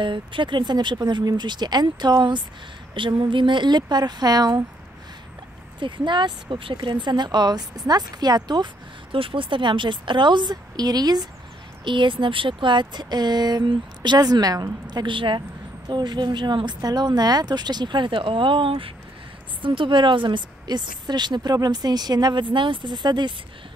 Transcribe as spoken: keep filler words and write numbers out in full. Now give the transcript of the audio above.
Przekręcane, przypomnę, że mówimy oczywiście intense, że mówimy le parfum. Tych nazw poprzekręcanych, o, z nazw kwiatów to już postawiłam, że jest rose, iris i jest na przykład ym, jasmin. Także to już wiem, że mam ustalone. To już wcześniej w to orange. Z tą tuberozą jest, jest straszny problem, w sensie nawet znając te zasady jest.